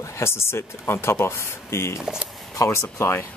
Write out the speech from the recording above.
Has to sit on top of the power supply.